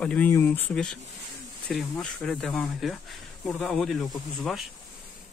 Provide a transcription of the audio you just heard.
Alüminyumumsu bir trim var. Şöyle devam ediyor. Burada Audi logomuz var.